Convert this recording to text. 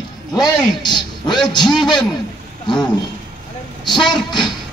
Light, वो जीवन, वो स्वर्ग।